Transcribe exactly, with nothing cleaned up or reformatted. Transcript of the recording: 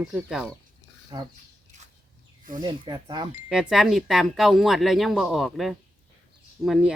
คือเก่า ครับ ตัวเน้นแปดสาม แปดสามนี่ตามเก้างวดแล้วยังบ่ออกเลยมันนี้